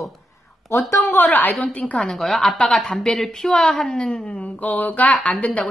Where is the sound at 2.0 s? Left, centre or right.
Centre.